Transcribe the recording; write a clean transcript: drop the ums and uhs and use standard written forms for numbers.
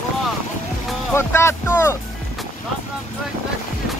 Contato!